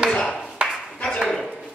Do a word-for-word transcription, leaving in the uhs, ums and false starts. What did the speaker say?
Ka kyerɛ no.